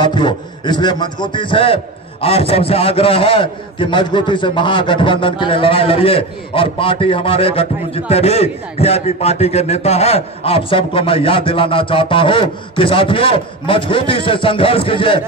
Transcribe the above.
साथियों, इसलिए मजबूती से आप सबसे आग्रह है कि मजबूती से महागठबंधन के लिए लड़ाई लड़िए। और पार्टी हमारे जितने भी वीआईपी पार्टी के नेता हैं, आप सबको मैं याद दिलाना चाहता हूं कि साथियों मजबूती से संघर्ष कीजिए।